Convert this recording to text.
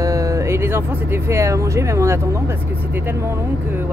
Et les enfants s'étaient fait à manger même en attendant parce que c'était tellement long que.